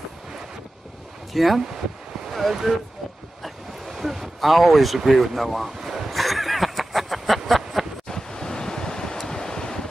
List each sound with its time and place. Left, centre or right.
1.3 s speech: centre
2.7 s speech: centre
3.4 s a sound: centre
8.1 s waves: left